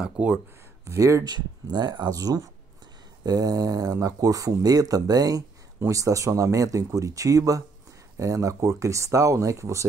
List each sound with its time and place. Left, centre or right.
0.0 s speech: centre
0.8 s speech: right
1.2 s speech: right